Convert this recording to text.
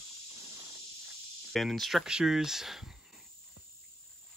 Abandoned structures.